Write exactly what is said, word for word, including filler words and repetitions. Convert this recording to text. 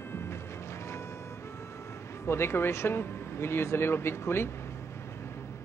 For decoration, we'll use a little bit coulis.